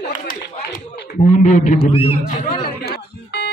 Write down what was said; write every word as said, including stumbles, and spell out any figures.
மூன்று வெற்றி புள்ளிகள்.